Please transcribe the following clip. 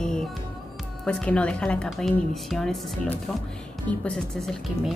Pues que no deja la capa de inhibición, este es el otro. Y pues este es el que me